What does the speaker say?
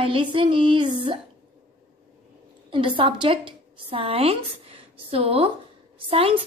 My lesson is in the subject science. So science.